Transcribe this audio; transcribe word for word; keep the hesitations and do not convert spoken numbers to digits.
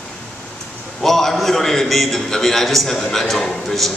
Well, I really don't even need the, I mean, I just have the mental vision.